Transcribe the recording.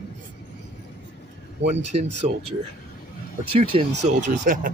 One tin soldier. Or two tin soldiers.